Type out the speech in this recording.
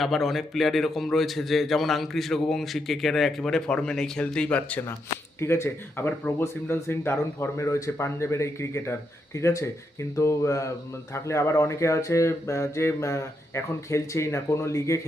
আবার অনেক প্লেয়ার এরকম রয়েছে যে, যেমন আংক্রিশ রঘুবংশী কেকেআরের একেবারে ফর্মে নেই, খেলতেই পারছে না, ঠিক আছে। আবার প্রভু সিমরন সিং দারুণ ফর্মে রয়েছে, পাঞ্জাবের এই ক্রিকেটার, ঠিক আছে। কিন্তু থাকলে আবার অনেকে আছে যে এখন খেলছেই না, কোনো লিগে।